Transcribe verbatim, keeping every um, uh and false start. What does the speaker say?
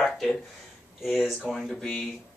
Is going to be.